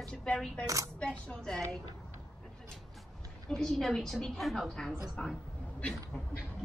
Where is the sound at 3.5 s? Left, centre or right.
Centre.